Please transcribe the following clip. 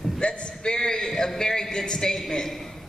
That's a very good statement.